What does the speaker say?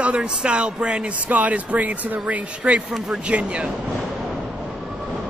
Southern style Brandon Scott is bringing to the ring straight from Virginia.